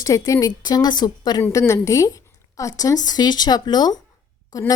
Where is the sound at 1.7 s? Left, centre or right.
Left.